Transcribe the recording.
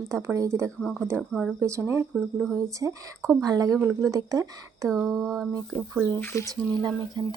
তারপরে এই যে দেখো আমার ঘরের পেছনে ফুলগুলো হয়েছে, খুব ভালো লাগে ফুলগুলো দেখতে। তো আমি ফুল কিছু নিলাম এখান।